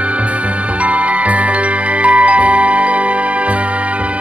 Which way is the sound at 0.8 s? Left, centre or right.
Right.